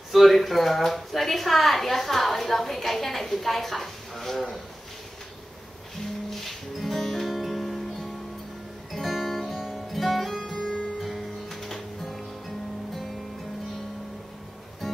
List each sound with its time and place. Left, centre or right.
0.1 s a woman's voice: centre
5.9 s music: centre
8.9 s guitar: centre
10.5 s music: left
11.0 s music: centre
11.4 s music: centre